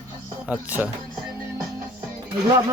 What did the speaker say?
আচ্ছা। এগুলো আপনার।